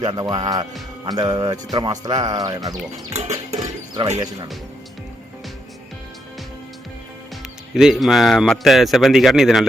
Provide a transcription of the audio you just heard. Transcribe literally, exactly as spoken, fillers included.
அந்த வ- அந்த சித்திரை மாதத்தில் நடுவோம். சித்திரை வைகாசி நடுவோம். இது ம மற்ற செவ்வந்தி கார்டன் இது நல்ல.